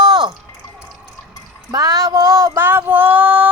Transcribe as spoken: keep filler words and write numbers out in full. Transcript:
บาโว บาโว